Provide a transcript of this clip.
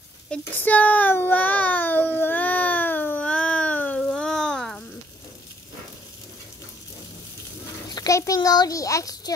It's so warm. Scraping all the extra.